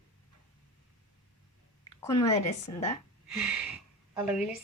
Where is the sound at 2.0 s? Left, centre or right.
Centre.